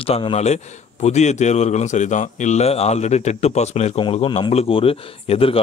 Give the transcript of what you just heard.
முடிச்சிட்டாங்கனாலே புதிய தேர்வர்களும் சரிதான், இல்லை already TET pass பண்ணியிருக்கவங்களுக்கும் நம்மளுக்கு ஒரு எதிர்காலம்.